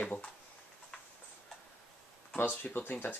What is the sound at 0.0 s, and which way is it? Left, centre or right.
Speech, left.